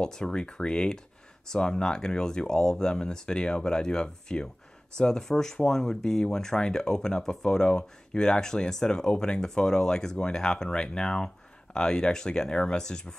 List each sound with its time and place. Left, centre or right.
0.0 s speech: centre